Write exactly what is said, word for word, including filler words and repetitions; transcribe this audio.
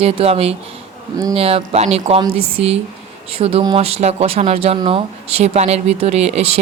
যেহেতু আমি পানি কম দিছি শুধু মশলা কষানোর জন্য, সেই পানির ভিতরে।